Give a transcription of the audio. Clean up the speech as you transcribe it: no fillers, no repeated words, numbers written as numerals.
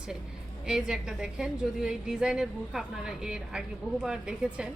এই যে একটা দেখেন, যদিও এই ডিজাইনের বোরখা আপনারা এর আগে বহুবার দেখেছেন।